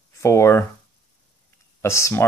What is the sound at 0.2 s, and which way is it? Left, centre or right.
Speech, left.